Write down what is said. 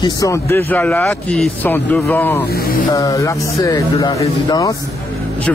Qui sont déjà là, qui sont devant l'accès de la résidence. Je